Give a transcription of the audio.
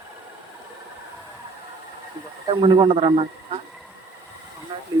ఇది ఒక్కటే మునిగి ఉండదు అన్న. కొండట్లు.